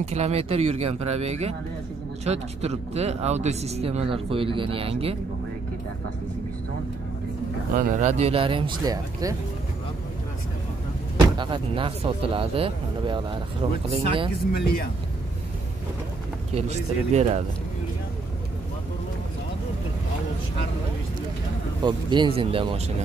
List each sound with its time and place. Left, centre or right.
0.0 s speech: right
7.7 s speech: right; by 9.4 s centre
11.1 s speech: centre
16.5 s speech: right
21.8 s speech: centre